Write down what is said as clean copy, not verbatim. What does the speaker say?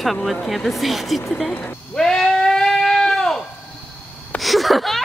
Trouble with campus safety today. Will!